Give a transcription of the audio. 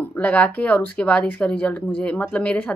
लगा के, और उसके बाद इसका रिजल्ट मुझे मतलब मेरे साथ।